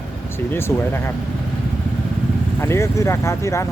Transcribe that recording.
สีนี้สวยนะครับ อันนี้ก็คือราคาที่ร้าน